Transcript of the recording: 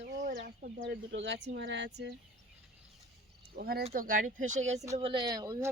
ও রাস্তার ধারে দুটো গাছ মারা আছে, ওখানে তো গাড়ি ফেসে গেছিল বলে ওইভাবে।